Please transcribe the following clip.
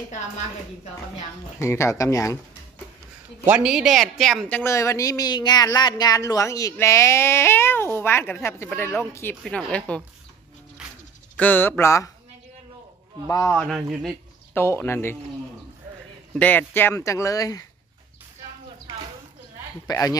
ตามมาก็กินข้าวกับหยังหมด กินข้าวกับหยัง วันนี้แดดแจ่มจังเลย วันนี้มีงานราษฎร์งานหลวงอีกแล้ว บ้านกันแทบจะไม่ได้ลงคลิปพี่น้องเอ้ยผม เกิบเหรอ บ่อนั่นอยู่ในโต๊ะนั่นดิ แดดแจ่มจังเลย ไปเอา